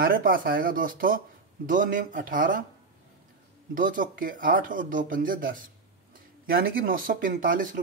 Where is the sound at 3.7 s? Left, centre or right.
Right.